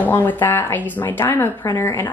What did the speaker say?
Along with that, I use my Dymo printer and